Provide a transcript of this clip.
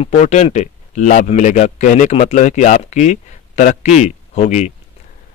Important लाभ मिलेगा। कहने का मतलब है कि आपकी तरक्की होगी।